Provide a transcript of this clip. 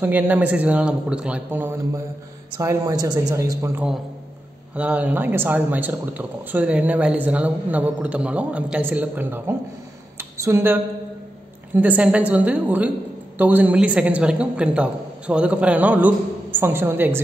So இங்கே என்ன message வேணாலும் நம்ம கொடுக்கலாம். இப்போ நம்ம soil moisture sensor use பண்ணுறோம், அதனால் என்னென்னா இங்கே சாயில் மாய்ச்சர் கொடுத்துருக்கோம். ஸோ இதில் என்ன வேல்யூஸ் வேணாலும் நம்ம கொடுத்தோம்னாலும் நம்ம கேல்சியில் பிரிண்ட் ஆகும். ஸோ இந்த சென்டென்ஸ் வந்து ஒரு 1000 மில்லி செகண்ட்ஸ் வரைக்கும் பிரிண்ட் ஆகும். ஸோ அதுக்கப்புறம் என்ன லூப் ஃபங்க்ஷன் வந்து எக்ஸிக்யூட்.